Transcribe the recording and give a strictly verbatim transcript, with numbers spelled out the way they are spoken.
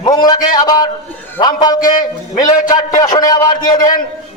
মোংলাকে আবার রামপালকে মিলে চারটি আসনে আবার দিয়ে দেন।